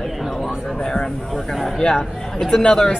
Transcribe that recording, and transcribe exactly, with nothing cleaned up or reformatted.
No longer there, and we're gonna, yeah, it's another.